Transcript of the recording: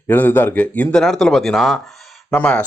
இருந்துட்டு தான் இருக்குது. இந்த நேரத்தில் பார்த்தீங்கன்னா நம்ம